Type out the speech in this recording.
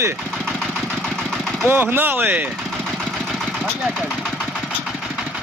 Погнали! Поехали!